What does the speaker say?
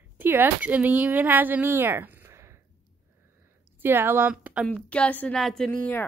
T-Rex, and he even has an ear. See that lump? I'm guessing that's an ear.